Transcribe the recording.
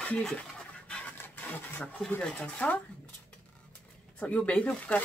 길게 이렇게 해서 구부려져서 이렇게. 그래서 이 매듭과.